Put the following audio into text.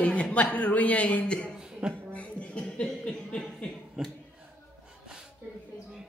É mais ruim ainda. Que ele fez um.